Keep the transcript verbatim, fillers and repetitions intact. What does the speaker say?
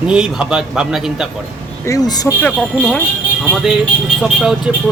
নিয়েই ভাবা ভাবনা চিন্তা করে। এই উৎসবটা কখন হয়? আমাদের উৎসবটা হচ্ছে।